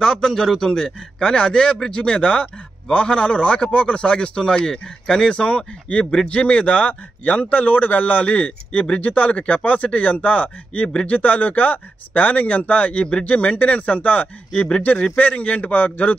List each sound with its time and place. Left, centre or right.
0.0 s a man's voice: centre; by 16.2 s left